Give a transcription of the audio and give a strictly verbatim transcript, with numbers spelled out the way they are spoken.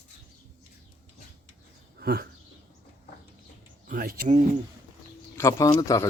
Heh. Ha, iki- Kapağını takacağım.